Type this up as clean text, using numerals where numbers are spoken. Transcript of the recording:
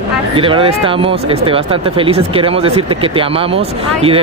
Y de verdad estamos bastante felices. Queremos decirte que te amamos y de